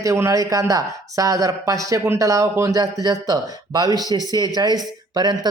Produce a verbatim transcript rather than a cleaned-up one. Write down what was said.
ते उन्हाळी कांदा सहा हजार पाचशे क्विंटल आवक होऊन जास्तीत जास्त बावीसशे सेहेचाळीस पर्यंत.